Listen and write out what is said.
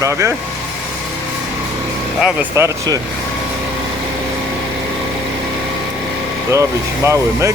Prawie. A wystarczy zrobić mały myk.